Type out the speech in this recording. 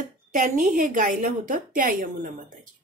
त्यांनी हे गायलं होतं त्या यमुना माताजी.